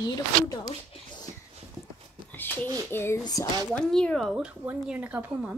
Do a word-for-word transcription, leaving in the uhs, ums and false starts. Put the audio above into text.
Beautiful dog. She is uh, one year old, one year and a couple months.